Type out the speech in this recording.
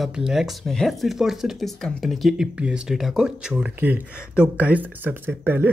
लैक्स में है, सिर्फ और सिर्फ इस कंपनी की EPS data को छोड़ के। तो गाइस सबसे पहले